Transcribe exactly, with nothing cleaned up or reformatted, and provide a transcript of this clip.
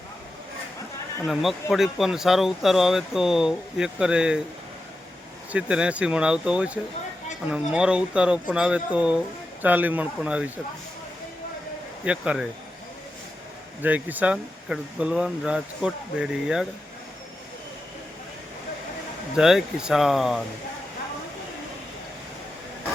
અને મગફળી પણ સારો ઉતારો આવે તો એકરે સિત્તેર એંસી મણ આવતો હોય છે અને મોરો ઉતારો પણ આવે તો ચાલીસ મણ પણ આવી શકે એકરે. જય કિસાન, ખેડૂત બલવાન, રાજકોટ બેડીયાર્ડ. જય કિસાન.